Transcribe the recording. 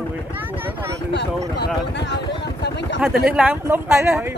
ហើយទៅលើឡើងភ្នំទៅ។